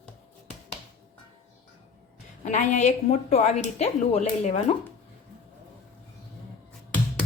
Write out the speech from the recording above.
અને અહીંયા એક મોટો આવી રીતે લુવો લઈ લેવાનો.